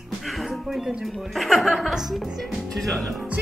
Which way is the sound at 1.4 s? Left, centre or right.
Centre.